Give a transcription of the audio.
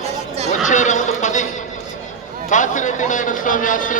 వచ్చే రౌండ్ 10 కాసిరెడ్డి నాయన స్వామి ఆశీస్సులతో.